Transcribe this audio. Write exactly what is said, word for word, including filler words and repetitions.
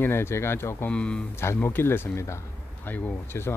제가 조금 잘못 길렀습니다. 아이고, 죄송합니다.